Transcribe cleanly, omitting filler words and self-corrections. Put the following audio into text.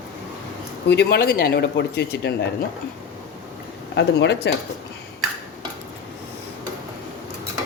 കുരുമുളക് ഞാനിവിടെ പൊടിച്ച് വെച്ചിട്ടുണ്ടായിരുന്നു, അതും കൂടെ ചേർത്തു.